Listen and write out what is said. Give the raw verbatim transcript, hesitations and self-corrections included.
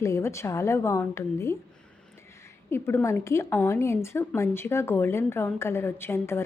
Flavour చాలా బాగుంటుంది. ఇప్పుడు మనకి ఆనియన్స్ మంచిగా golden brown colour వచ్చేంత వరకు.